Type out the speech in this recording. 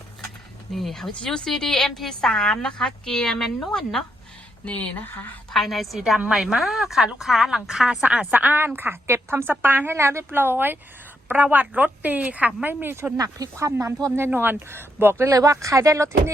นี่ค่ะวิทยุ CD MP3 นะคะ เกียร์ manual เนาะ นี่นะคะ ภายในสีดำใหม่มากค่ะ ลูกค้าหลังคาสะอาดสะอ้านค่ะ เก็บทำสปาให้แล้วเรียบร้อย ประวัติรถดีค่ะ ไม่มีชนหนักพลิกคว่ำน้ำท่วมแน่นอน บอกได้เลยว่าใครได้รถที่นี่